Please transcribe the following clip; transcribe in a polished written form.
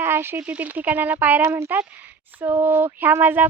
शेतीतील ठिकाणाला पायऱ्या म्हणतात. सो ह्या माझा.